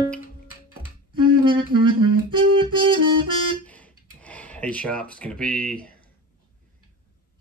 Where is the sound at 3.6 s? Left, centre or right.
Centre.